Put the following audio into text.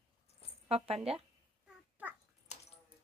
പപ്പന്റെ.